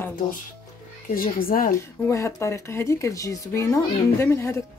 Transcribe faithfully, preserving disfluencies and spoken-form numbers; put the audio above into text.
كيجي غزال. هو هاد الطريقة هذه كتجي زوينة من دائما هذاك.